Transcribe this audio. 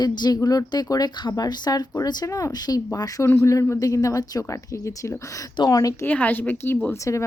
যেগুলোতে করে খাবার সার্ভ করেছে না, সেই বাসনগুলোর মধ্যে কিন্তু আমার চোখ আটকে গেছিলো। তো অনেকেই হাসবে কি বলছে রে।